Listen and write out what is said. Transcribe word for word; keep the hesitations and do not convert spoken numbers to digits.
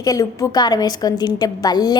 ఉప్పు కారం వేసుకొని తింటే భలే.